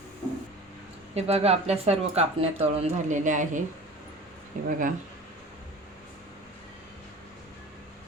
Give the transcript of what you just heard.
हे बघा, आपल्या सर्व कापण्या तळून झालेल्या आहे. हे बघा.